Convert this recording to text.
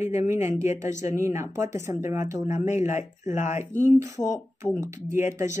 De mine în Dieta Janina, poate să-mi trimită una mail la info.dieta.